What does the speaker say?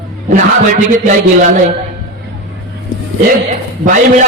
आणि हा बैठकीत काही गेला नाही. एक बाई मिळाली.